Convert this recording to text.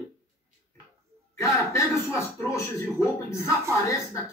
Cara, pega suas trouxas de roupa e desaparece daqui.